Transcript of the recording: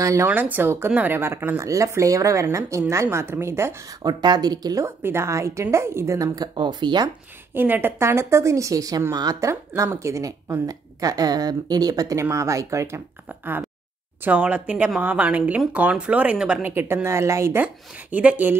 നല്ലോണം ചോക്കുന്നവരെ വറക്കണം, നല്ല ഫ്ലേവർ വരണം, എന്നാൽ മാത്രമേ ഇത് ഒട്ടാതിരിക്കുള്ളൂ. അപ്പോൾ ഇതായിട്ടുണ്ട്. ഇത് നമുക്ക് ഓഫ് ചെയ്യാം. എന്നിട്ട് തണുത്തതിന് ശേഷം മാത്രം നമുക്കിതിനെ ഒന്ന് ഇടിയപ്പത്തിന്റെ മാവായി കുഴക്കാം. അപ്പോൾ ആ ചോളത്തിന്റെ മാവാണെങ്കിലും കോൺഫ്ലോർ എന്ന് പറഞ്ഞ് കിട്ടുന്നതല്ല ഇത്. ഇത്.